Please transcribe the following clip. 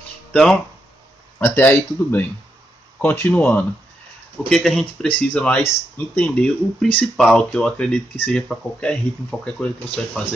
Então, até aí tudo bem. Continuando, o que que a gente precisa mais entender? O principal, que eu acredito que seja para qualquer ritmo, qualquer coisa que você vai fazer.